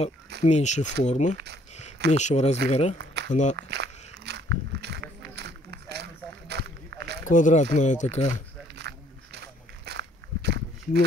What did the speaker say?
Меньше формы, меньшего размера. Она квадратная такая. Ну,